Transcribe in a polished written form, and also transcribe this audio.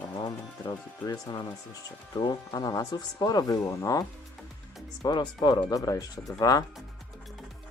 O, moi drodzy, tu jest ananas jeszcze tu. Ananasów sporo było, no. Sporo, sporo. Dobra, jeszcze dwa.